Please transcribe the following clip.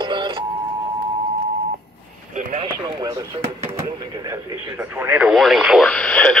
The National Weather Service in Wilmington has issued a tornado warning for central.